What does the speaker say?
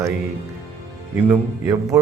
இன்னும் எவ்வளவு.